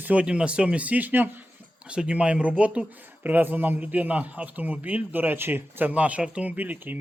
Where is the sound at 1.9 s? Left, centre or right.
Centre; by 5.9 s right.